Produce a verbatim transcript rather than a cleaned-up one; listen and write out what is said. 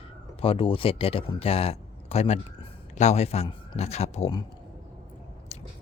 พอดูเสร็จเดี๋ยวเดี๋ยวผมจะค่อยมา เล่าให้ฟังนะครับผม